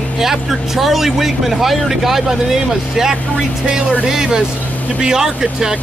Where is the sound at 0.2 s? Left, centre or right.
Centre.